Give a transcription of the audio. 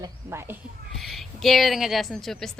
Bye. ఇంకే విధంగా చేస్తుంది చూపిస్తాను.